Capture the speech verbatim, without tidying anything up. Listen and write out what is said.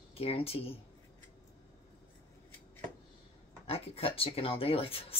Guarantee. I could cut chicken all day like this.